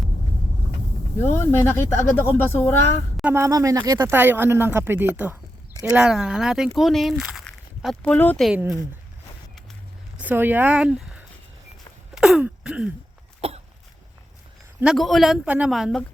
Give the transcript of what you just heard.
Yun, may nakita agad akong basura. Mama, may nakita tayong ano ng kape dito. Kailangan na natin kunin at pulutin. So, yan. Nag-uulan pa naman.